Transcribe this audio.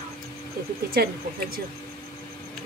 Tôi cái chân khổ thân chưa.